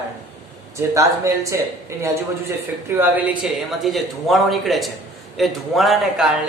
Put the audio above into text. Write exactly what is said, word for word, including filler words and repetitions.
જે તાજમહેલ છે એની આજુબાજુ જે ફેક્ટરીઓ આવેલી છે એમાંથી જે ધુમાડો નીકળે છે, એ ધુમાડાને કારણે.